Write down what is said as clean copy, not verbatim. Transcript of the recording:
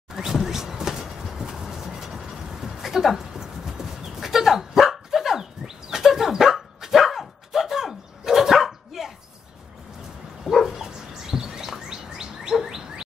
Кто там? Кто там? Кто там? Кто там? Кто там? Кто там? Кто там? Yes!